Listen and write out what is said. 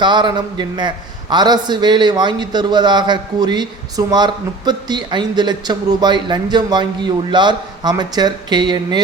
காரணம் என்ன? அரசு வேலை வாங்கி தருவதாக கூறி சுமார் 35 லட்சம் ரூபாய் லஞ்சம் வாங்கியுள்ளார் அமைச்சர் KN.